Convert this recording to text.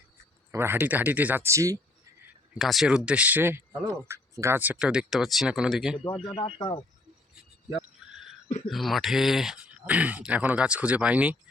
এবার হাঁটিতে হাঁটিতে যাচ্ছি গাছের উদ্দেশ্যে। গাছ একটাও দেখতে পাচ্ছি না কোনো দিকে। মাঠে এখনো গাছ খুঁজে পাইনি।